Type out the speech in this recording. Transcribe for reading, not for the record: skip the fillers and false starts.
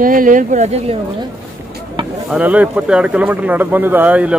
ಅಲ್ಲೆಲ್ಲ 22 ಕಿಲೋಮೀಟರ್ ನಡೆದು ಬಂದಿದ್ದ. ಇಲ್ಲಿ.